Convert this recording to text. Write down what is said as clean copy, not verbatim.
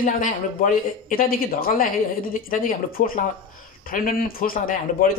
लाग्दाखेरि हाम्रो बडी यतादेखि धकल्दाखेरि, यतादेखि हाम्रो फोर्स 30 न्युटन फोर्स लाग्दाखेरि हाम्रो बडी।